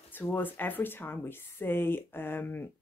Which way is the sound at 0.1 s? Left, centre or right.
Left.